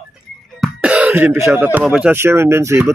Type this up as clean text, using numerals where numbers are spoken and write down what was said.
Siyempre, shoutout to mga sa Sherwin Bensi.